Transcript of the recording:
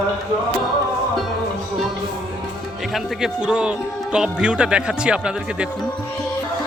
এখান থেকে পুরো টপ ভিউটা দেখাচ্ছি আপনাদেরকে, দেখুন।